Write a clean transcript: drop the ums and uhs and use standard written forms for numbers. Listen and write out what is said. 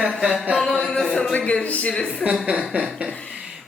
Onu oyunun sonunda görüşürüz.